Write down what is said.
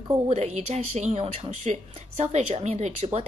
购物的一站式应用程序，消费者面对直播。